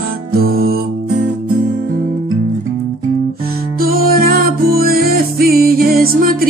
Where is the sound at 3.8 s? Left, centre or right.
Right.